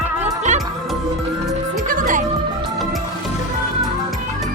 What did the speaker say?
Club. Snigdha কোথায়?